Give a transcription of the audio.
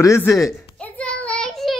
What is it? It's a luxury.